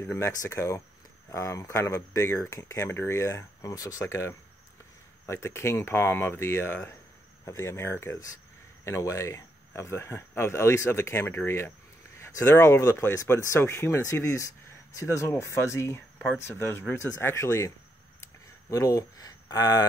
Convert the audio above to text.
To Mexico, kind of a bigger Chamaedorea, almost looks like the king palm of the Americas in a way, of at least of the Chamaedorea. So they're all over the place, but it's so human. See those little fuzzy parts of those roots? It's actually little.